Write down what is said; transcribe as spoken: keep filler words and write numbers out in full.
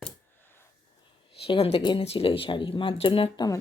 সেখান থেকে এনেছিল এই শাড়ি, মার জন্য একটা, আমার।